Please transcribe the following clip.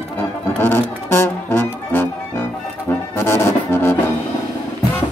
(no speech)